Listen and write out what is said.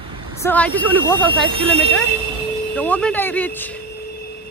So I just want to go for 5 kilometers. The moment I reach